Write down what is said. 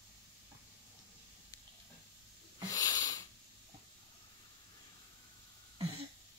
(no speech)